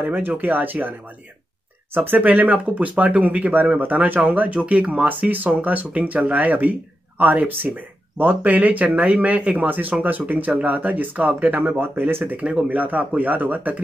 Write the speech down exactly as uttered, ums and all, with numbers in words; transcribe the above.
में, जो कि आज ही आने वाली है। सबसे पहले मैं आपको पुष्पा टू मूवी के बारे में बताना चाहूंगा, जो कि एक मासी सॉन्ग का शूटिंग चल रहा है अभी R F C में। बहुत पहले चेन्नई में एक मासी सॉन्ग का शूटिंग चल रहा था, जिसका अपडेट हमें बहुत पहले से देखने को मिला था, आपको याद होगा। तकरीबन।